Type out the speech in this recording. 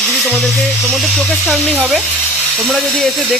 তোমাদের চোখের সামনেই হবে, তোমরা যদি এসে।